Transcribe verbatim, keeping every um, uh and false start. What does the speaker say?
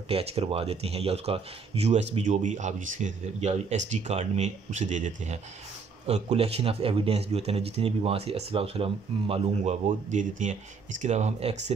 Attach करवा देते हैं या उसका U S B जो भी आप जिसके या S D card में उसे दे देते हैं। Collection of evidence जो होता है ना, जितने भी वहाँ से असला उसला मालूम हुआ, वो दे देती हैं। इसके अलावा हम एक्स।